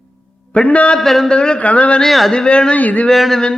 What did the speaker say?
பெண்ணா பிறந்தவர்கள் கணவனே அது வேணும் இது வேணும் என்று.